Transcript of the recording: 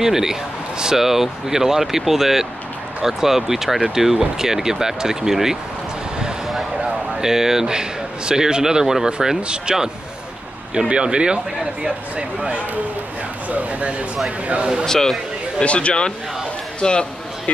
Community. So we get a lot of people that our club, we try to do what we can to give back to the community. And so here's another one of our friends, John. You want to be on video? Probably gonna be at the same height. And then it's like, you know. So this is John. What's up?